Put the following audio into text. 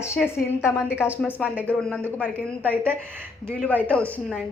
చేసి ఇంతమంది కస్టమర్స్ మన దగ్గర ఉన్నందుకు మనకి ఇంత అయితే విలువ అయితే వస్తుందండి.